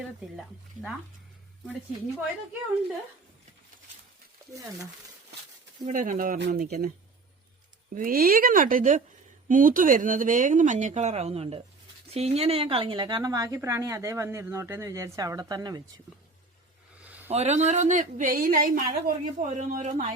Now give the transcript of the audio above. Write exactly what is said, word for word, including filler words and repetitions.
തീരത്തില്ല. ഇതാ ഇവിടെ ചീഞ്ഞു പോയതൊക്കെ ഉണ്ട്. ഇത് കണ്ടോ, ഇവിടെ കണ്ടോ ഒരെണ്ണം നിൽക്കുന്നേ. വേഗം നട്ടോ ഇത് മൂത്ത് വരുന്നത്, വേഗം മഞ്ഞ കളറാവുന്നുണ്ട്. ചീഞ്ഞനെ ഞാൻ കളഞ്ഞില്ല, കാരണം ബാക്കി പ്രാണി അതേ വന്നിരുന്നോട്ടെ എന്ന് വിചാരിച്ച് അവിടെ തന്നെ വെച്ചു. ഓരോന്നോരോന്ന് വെയിലായി മഴ കുറഞ്ഞപ്പോ ഓരോന്നോരോന്നായി.